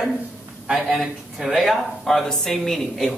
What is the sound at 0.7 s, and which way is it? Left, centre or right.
Speech, centre.